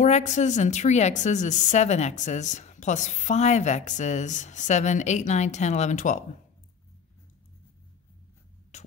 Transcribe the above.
4x's and 3x's is 7x's, plus 5x's, 7, 8, 9, 10, 11, 12.